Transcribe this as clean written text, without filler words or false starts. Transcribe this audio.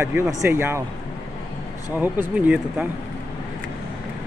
Na C&A, ó. Só roupas bonitas, tá?